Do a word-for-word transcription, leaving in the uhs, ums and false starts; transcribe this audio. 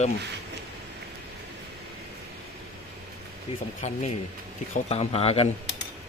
ม ที่สำคัญนี่ที่เขาตามหากัน